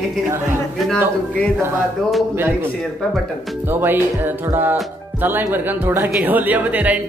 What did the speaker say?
बिना झुके दबा दो लाइक शेयर पे बटन। तो भाई थोड़ा चलना ही बरकन थोड़ा के हो लिया तेरा।